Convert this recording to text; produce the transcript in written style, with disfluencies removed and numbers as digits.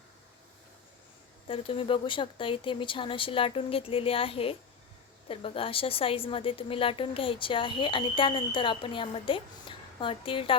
तर तुम्ही बघू शकता इथे मी छान अशी लाटून घेतलेली आहे. तर बघा, अशा साईजमध्ये तुम्ही लाटून घ्यायचे आहे आणि त्यानंतर आपण यामध्ये तीळ.